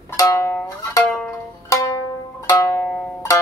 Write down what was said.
(no speech)